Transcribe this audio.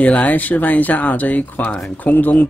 来示范一下啊，这一款空中。